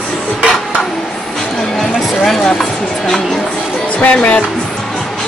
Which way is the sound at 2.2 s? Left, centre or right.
Centre.